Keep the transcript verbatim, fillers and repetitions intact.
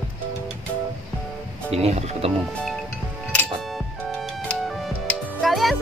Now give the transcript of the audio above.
Ini harus ketemu. Empat. Kalian.